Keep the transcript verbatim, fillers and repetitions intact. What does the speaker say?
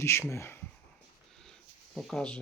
Pokażę.